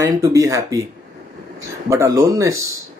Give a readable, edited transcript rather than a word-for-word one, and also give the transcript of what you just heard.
Time to be happy. But aloneness.